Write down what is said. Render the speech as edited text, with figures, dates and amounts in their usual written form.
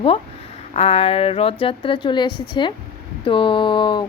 আর রথযাত্রা চলে এসেছে, তো।